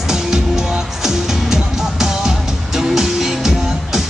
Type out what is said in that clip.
When you walk through the door, don't need makeup.